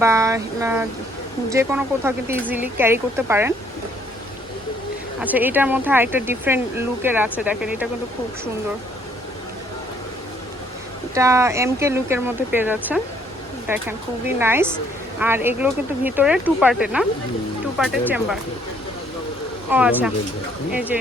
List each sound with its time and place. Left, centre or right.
0.0 s speech: centre
5.2 s speech: centre
11.1 s speech: centre
19.7 s speech: centre